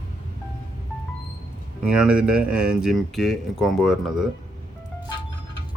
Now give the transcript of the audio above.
ഇങ്ങനെയാണ് ഇതിന്റെ ജിമിക്കി കോംബോ വരുന്നത്.